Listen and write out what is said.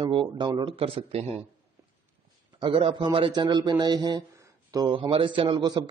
वो डाउनलोड कर सकते हैं। अगर आप हमारे चैनल पर नए हैं तो हमारे इस चैनल को।